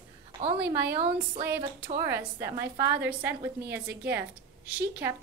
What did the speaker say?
Only my own slave Actoris that my father sent with me as a gift. She kept